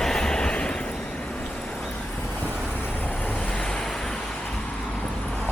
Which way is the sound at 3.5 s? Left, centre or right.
Centre.